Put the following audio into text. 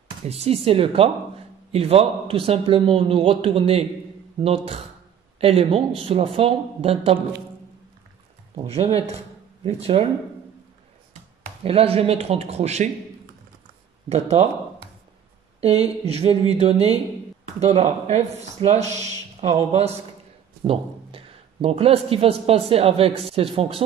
Et si c'est le cas, il va tout simplement nous retourner notre élément sous la forme d'un tableau. Donc je vais mettre return et là je vais mettre entre crochets data et je vais lui donner $f slash arobase nom. Donc là, ce qui va se passer avec cette fonction,